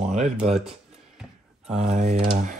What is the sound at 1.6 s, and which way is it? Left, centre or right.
Speech, centre.